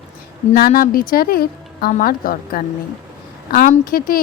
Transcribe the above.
নানা বিচারের আমার দরকার নেই। আম খেতে।